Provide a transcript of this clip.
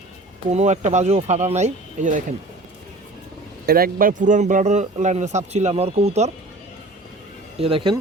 কোনো একটা বাজু ফাটা নাই। এই যে দেখেন, এটা একবার পুরান ব্লাডার লাইনের সাপচিলা নর কবুতর। এই যে দেখেন।